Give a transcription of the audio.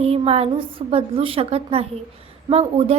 माणूस बदलू शकत नाही. मग उद्या.